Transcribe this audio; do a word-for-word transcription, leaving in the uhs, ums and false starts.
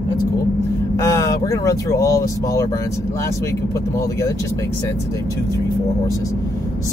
That's cool. Uh, we're gonna run through all the smaller barns. Last week we put them all together. It just makes sense that they have two, three, four horses.